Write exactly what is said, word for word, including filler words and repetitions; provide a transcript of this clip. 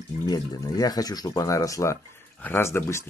медленно. Я хочу, чтобы она росла гораздо быстрее.